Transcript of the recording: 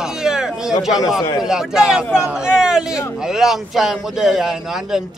Here. Major Mackerel. We there from early. A long time we there, you know, and them.